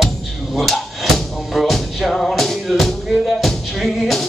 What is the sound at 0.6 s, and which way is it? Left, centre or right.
Music, centre.